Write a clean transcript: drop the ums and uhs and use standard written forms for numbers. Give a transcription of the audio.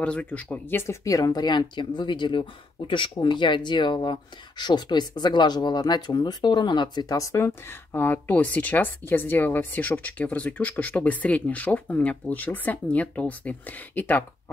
Разутюжку. Если в первом варианте вы видели, утюжком я делала шов, то есть заглаживала на темную сторону, на цветастую, то сейчас я сделала все шовчики в разутюжку, чтобы средний шов у меня получился не толстый. Итак,